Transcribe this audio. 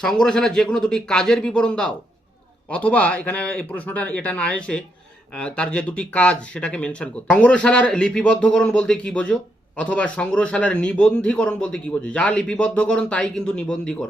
সংগ্রহশালার যে কোনো দুটি কাজের বিবরণ দাও, অথবা এখানে এই প্রশ্নটা এটা না এসে তার যে দুটি কাজ সেটাকে মেনশন করতে। সংগ্রহশালার লিপিবদ্ধকরণ বলতে কি বোঝো, অথবা সংগ্রহশালার নিবন্ধীকরণ বলতে কি বোঝো? যা লিপিবদ্ধকরণ তাই কিন্তু নিবন্ধীকরণ।